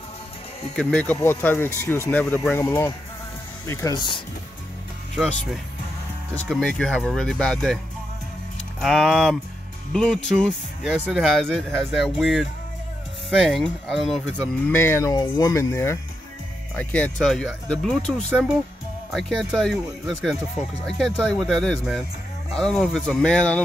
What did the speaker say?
You can make up all type of excuse never to bring them along, because trust me, this could make you have a really bad day. Bluetooth, yes, it has it. It has that weird thing. I don't know if it's a man or a woman there. I can't tell you. The Bluetooth symbol, I can't tell you. Let's get into focus. I can't tell you what that is, man. I don't know if it's a man. I don't